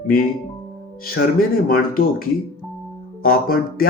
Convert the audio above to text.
मी शरमेने म्हणतो की आपण त्या.